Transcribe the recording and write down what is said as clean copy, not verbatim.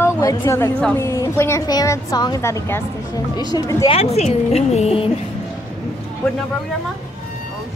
What do you mean? When your favorite song is at a gas station. You should have been dancing. What do you mean? What number are we on, Mom?